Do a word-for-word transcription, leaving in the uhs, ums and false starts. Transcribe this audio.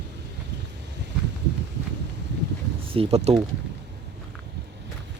สี่ประตู